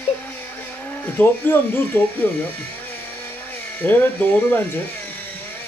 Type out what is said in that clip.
Topluyorum, dur topluyorum, yapma. Evet, doğru bence.